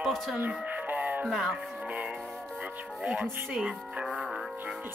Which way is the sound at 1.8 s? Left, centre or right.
Right.